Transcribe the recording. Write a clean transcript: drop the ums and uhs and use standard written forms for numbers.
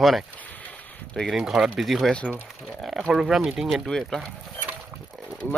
হোৱা নাই। তো এইকেইদিন ঘৰত বিজি হৈ আছোঁ, সৰু সুৰা মিটিং দুই এটা। ইমান।